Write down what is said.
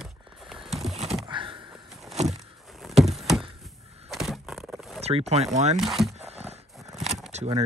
3.1, 200.